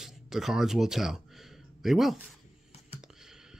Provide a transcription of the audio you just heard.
The cards will tell. They will.